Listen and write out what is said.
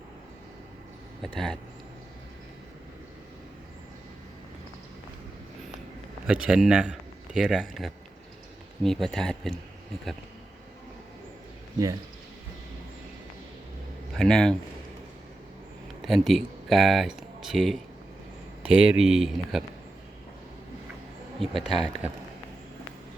พระธาตุ พระชนะเถระครับ มีพระธาตุเป็นนะครับ เนี่ย พระนาง ทันติกาเช เทรีนะครับ มีพระธาตุครับ